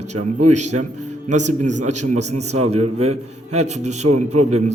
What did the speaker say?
Bu işlem nasibinizin açılmasını sağlıyor ve her türlü sorun probleminizi